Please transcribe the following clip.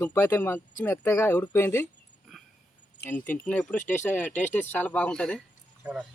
దుంప అయితే మంచి మెత్తగా ఉడికిపోయింది. నేను తింటున్నప్పుడు టేస్ట్ అయితే చాలా బాగుంటుంది.